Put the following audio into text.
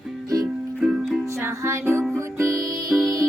একটু সহানুভূতি।